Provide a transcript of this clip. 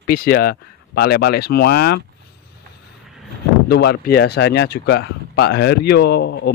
Pis ya, pale-pale semua. Luar biasanya juga Pak Haryo, Om.